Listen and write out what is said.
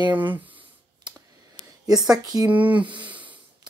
Jest takim.